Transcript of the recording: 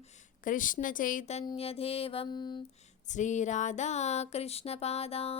కృష్ణచైతన్యదేవం శ్రీరాధాకృష్ణపాదా.